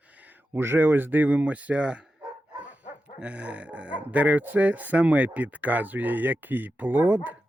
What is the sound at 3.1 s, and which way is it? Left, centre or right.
Speech, centre.